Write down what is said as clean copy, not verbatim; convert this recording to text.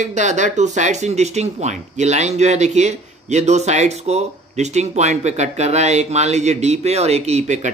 The other two sides in distinct point. ये line जो है देखिए, ये दो साइड्स को डिस्टिंक्ट पॉइंट पे कट कर रहा है, एक मान लीजिए डी पे और एक ई पे कट।